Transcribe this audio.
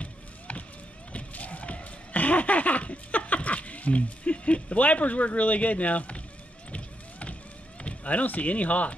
The wipers work really good now. I don't see any hawk.